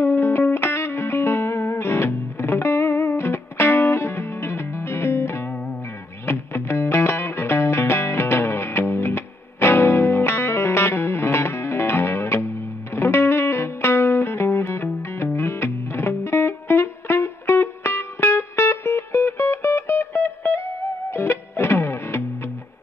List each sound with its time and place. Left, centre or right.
0.0 s music: left
3.6 s music: left
3.9 s music: left